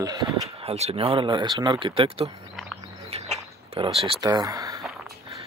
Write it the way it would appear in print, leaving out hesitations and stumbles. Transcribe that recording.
Al señor, es un arquitecto, pero sí está.